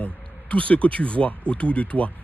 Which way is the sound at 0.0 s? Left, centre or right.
Left.